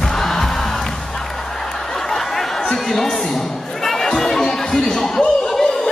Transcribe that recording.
C'était lancé, hein. Tout le monde y a cru, les gens.